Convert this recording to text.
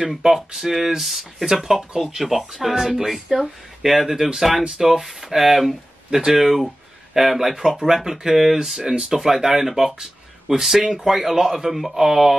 Boxes. It's a pop culture box, basically. Stuff. Yeah, they do signed stuff. They do like prop replicas and stuff like that in a box. We've seen quite a lot of them.